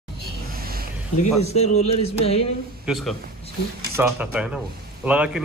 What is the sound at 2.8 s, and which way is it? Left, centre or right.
A man's voice, centre.